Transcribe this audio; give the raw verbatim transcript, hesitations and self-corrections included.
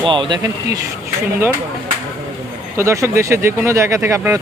Wow, দেখেন কি সুন্দর। তো দর্শক, দেশের যে কোনো জায়গা থেকে আপনারা।